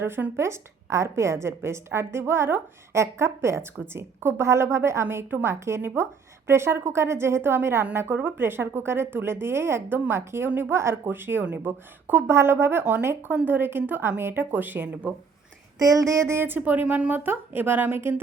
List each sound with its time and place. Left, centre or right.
0.0 s a woman's voice: right
15.8 s a woman's voice: right